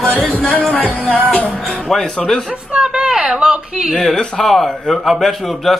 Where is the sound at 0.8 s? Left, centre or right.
Left.